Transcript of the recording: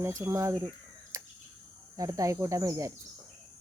ചുമ്മാ അതൊരു അടുത്തായിക്കോട്ടെ എന്ന് വിചാരിച്ചു.